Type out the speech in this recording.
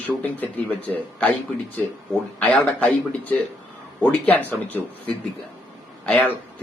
Shooting സെറ്റിൽ വെച്ച് അയാളുടെ കൈ പിടിച്ച് ഒടിക്കാൻ ശ്രമിച്ചു സിദ്ദിഖ്. അയാൾ.